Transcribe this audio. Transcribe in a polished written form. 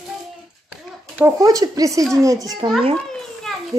Кто хочет, присоединяйтесь ко мне.